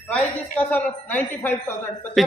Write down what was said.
Price इसका sir 95,000।